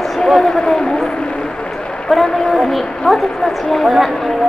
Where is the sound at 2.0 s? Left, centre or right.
Centre.